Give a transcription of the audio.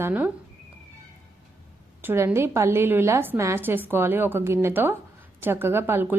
చూడండి, పల్లీలు ఇలా స్మాష్ చేసుకోవాలి ఒక గిన్నెతో. చక్కగా పలుకులు.